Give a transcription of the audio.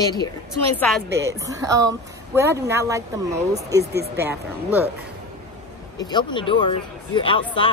Bed here, twin size beds. What I do not like the most is this bathroom. Look, if you open the door, you're outside.